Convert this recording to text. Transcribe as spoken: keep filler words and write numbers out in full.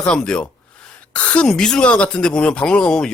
생각하면 돼요. 큰 미술관 같은 데 보면, 박물관 보면.